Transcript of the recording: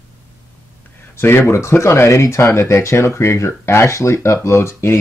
So you're able to click on that any time that that channel creator actually uploads any.